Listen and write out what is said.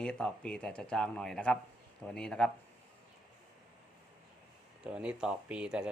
นี้ตอกปีแต่จะจางหน่อยนะครับ ตัวนี้นะครับ ตัวนี้ตอกปีแต่จะ